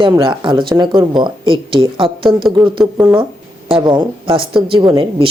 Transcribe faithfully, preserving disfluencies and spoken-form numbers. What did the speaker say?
আমরা আলোচনা করব একটি অত্যন্ত গুরুত্বপূর্ণ এবং বাস্তব জীবনের বিষয়।